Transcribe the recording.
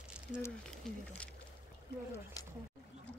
Нойр уралтан дээр үү? Нойр уралдах уу?